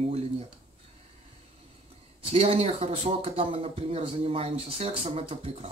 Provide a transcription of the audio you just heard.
Или нет. Слияние хорошо, когда мы, например, занимаемся сексом, это прекрасно.